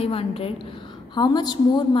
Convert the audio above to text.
500, how much more